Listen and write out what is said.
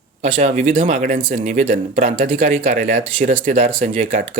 अशा विविध मागण्यांचं निवेदन प्रांताधिकारी कार्यालयात शिरस्तेदार संजय काटकर.